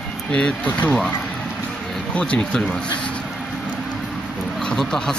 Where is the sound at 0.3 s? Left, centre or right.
Centre.